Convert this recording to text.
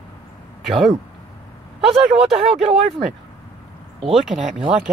Go. I was like, what the hell? Get away from me. Looking at me like